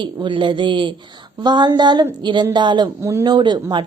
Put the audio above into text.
உள்ளது. வாழ்ந்தாலும் இறந்தாலும் உன்னோடு.